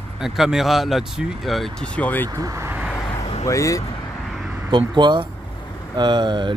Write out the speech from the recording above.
Un caméra là-dessus qui surveille tout. Vous voyez, comme quoi.